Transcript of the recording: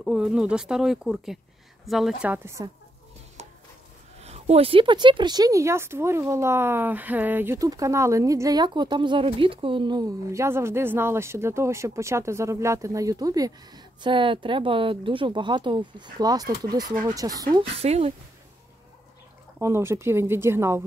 ну, до старої курки залицятися. Ось, і по цій причині я створювала YouTube канали. Ні для якого там заробітку. Ну, я завжди знала, що для того, щоб почати заробляти на YouTube, це треба дуже багато вкласти туди свого часу, сили. Воно вже півень відігнав.